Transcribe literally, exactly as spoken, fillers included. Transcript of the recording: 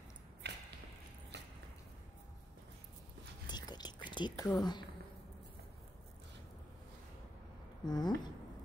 Tico, tico, tico. Hmm?